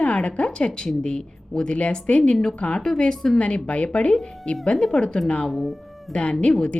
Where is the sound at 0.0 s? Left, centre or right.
Left.